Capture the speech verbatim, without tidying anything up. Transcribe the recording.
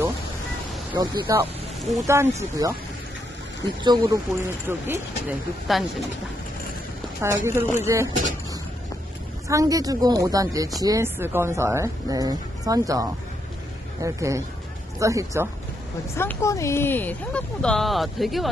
여기가 오 단지고요. 이쪽으로 보이는 쪽이 네, 육 단지입니다. 자, 여기 그리고 이제 상계주공 오 단지 지에스 건설, 네, 선정 이렇게 써있죠. 상권이 생각보다 되게